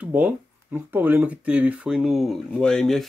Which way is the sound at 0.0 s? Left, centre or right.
Centre.